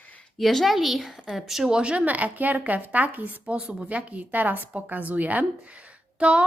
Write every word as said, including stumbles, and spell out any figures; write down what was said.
Jeżeli przyłożymy ekierkę w taki sposób, w jaki teraz pokazuję, to